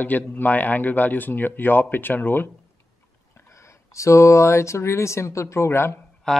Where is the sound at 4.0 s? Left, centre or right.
Left.